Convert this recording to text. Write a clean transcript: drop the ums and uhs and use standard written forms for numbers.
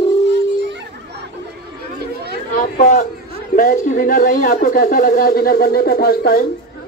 आप मैच की विनर रही, आपको कैसा लग रहा है विनर बनने पे फर्स्ट टाइम?